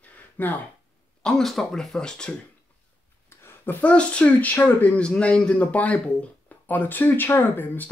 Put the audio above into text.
Now, I'm going to start with the first two. The first two cherubims named in the Bible are the two cherubims.